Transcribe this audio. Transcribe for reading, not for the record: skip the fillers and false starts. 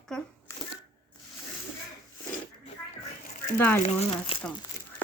Далі у нас там.